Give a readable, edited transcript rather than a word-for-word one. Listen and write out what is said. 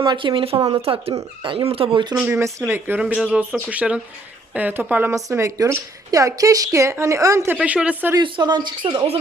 Kemiğini falan da taktım. Yani yumurta boyutunun büyümesini bekliyorum. Biraz olsun kuşların toparlamasını bekliyorum. Ya keşke hani ön tepe şöyle sarı yüz falan çıksa da o zaman.